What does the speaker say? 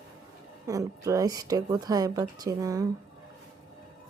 আর প্রাইসটা কোথায় পাচ্ছি না।